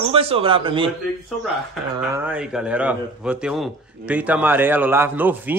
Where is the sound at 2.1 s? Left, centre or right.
Centre.